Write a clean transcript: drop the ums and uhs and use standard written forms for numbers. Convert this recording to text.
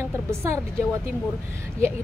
Terbesar di Jawa Timur, yaitu.